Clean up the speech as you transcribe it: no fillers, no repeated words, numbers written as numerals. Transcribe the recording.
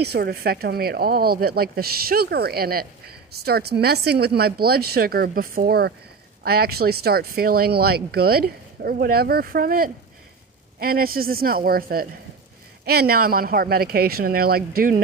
Sort of effect on me at all, that like the sugar in it starts messing with my blood sugar before I actually start feeling like good or whatever from it. And it's just, it's not worth it. And now I'm on heart medication and they're like, do